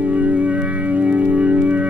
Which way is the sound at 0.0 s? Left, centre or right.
Right.